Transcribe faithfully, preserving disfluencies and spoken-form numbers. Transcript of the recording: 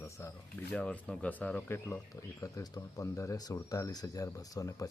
ઘસારો. બીજા વર્ષનો ઘસારો કેટલો? તો એકત્રીસ ત્રણ પંદરે સુડતાલીસ હજાર બસો ને.